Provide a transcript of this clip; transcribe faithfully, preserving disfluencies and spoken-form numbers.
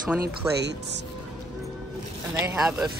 twenty plates. And they have a